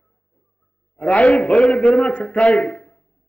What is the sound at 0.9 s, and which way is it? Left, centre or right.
A man's voice, left.